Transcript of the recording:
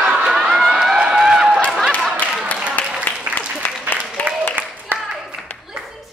Hey, guys, listen.